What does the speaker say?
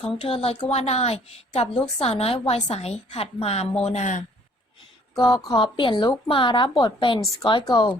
ของเธอเลยก็ว่าได้ กับลุคสาวน้อยวัยใสถัดมาโมนา ก็ขอเปลี่ยนลุคมารับบทเป็นสกอยเกิล